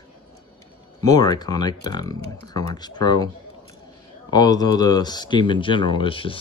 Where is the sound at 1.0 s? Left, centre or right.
Centre.